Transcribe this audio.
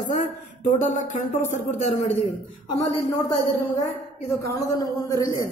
Total control circuit ತಯಾರು ಮಾಡಿದೀವಿ. ಆಮೇಲೆ ಇಲ್ಲಿ ನೋಡ್ತಾ ಇದ್ದೀರಿ, ನಿಮ್ಗೆ ಇದು ಕಾಣೋದು ನಿಮ್ಗೊಂದು ರಿಲೇ.